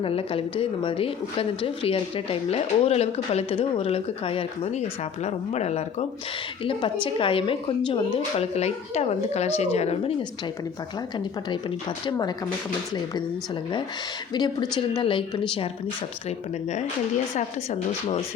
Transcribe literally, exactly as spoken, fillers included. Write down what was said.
நல்லா கழுவிட்டு இந்த மாதிரி உட்காந்துட்டு ஃப்ரீயாக இருக்கிற டைமில் ஓரளவுக்கு பழுத்ததும் ஓரளவுக்கு காயாக இருக்கும்போது நீங்கள் சாப்பிட்லாம், ரொம்ப நல்லாயிருக்கும். இல்லை பச்சை காயமே கொஞ்சம் வந்து பழுக்க லைட்டாக வந்து கலர் சேஞ்ச் ஆனாலுமே நீங்கள் ட்ரை பண்ணி பார்க்கலாம். கண்டிப்பாக ட்ரை பண்ணி பார்த்துட்டு மறக்காமல் கமெண்ட்ஸில் எப்படி இருந்ததுன்னு சொல்லுங்கள். வீடியோ பிடிச்சிருந்தால் லைக் பண்ணி ஷேர் பண்ணி சப்ஸ்கிரைப் பண்ணுங்கள். ஹெல்த்தியாக சாப்பிட்டு சந்தோஷமாக.